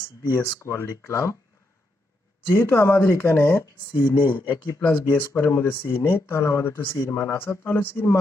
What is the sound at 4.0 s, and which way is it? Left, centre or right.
Speech, left.